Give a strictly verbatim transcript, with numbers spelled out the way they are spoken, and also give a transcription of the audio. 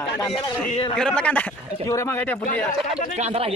करपला कांदा. कांदा.